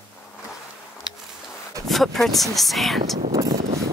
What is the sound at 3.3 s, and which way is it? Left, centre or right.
Vehicle, right.